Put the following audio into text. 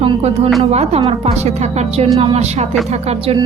অসংখ্য ধন্যবাদ আমার পাশে থাকার জন্য, আমার সাথে থাকার জন্য।